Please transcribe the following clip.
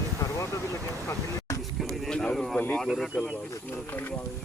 తర్వాత వీళ్ళకి నాగులపల్లి గొర్రెకల్ బాబు.